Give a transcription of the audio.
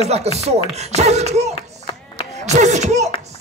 Is like a sword. Jesus Christ! Jesus Christ!